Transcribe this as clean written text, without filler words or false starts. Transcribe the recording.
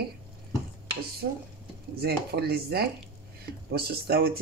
بصوا زي الفل إزاي. بصوا استوت.